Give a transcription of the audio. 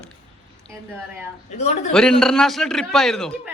എന്താ പറയാ, ഒരു ഇന്റർനാഷണൽ ട്രിപ്പ് ആയിരുന്നു.